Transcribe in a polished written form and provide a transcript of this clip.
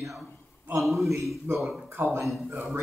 On Moody, well, calling.